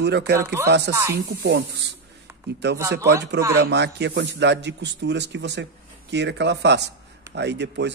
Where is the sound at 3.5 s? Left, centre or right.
Right.